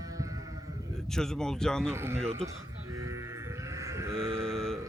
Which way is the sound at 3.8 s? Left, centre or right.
Centre.